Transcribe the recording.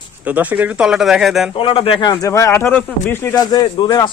তো দর্শকদের একটু তলাটা দেখায় দেন। তলাটা দেখান যে ভাই 18-20 লিটার যে দুধের।